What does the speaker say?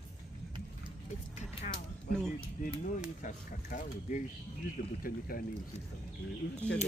It's cacao. But No. They know it as cacao. They use the botanical names instead of. If you tell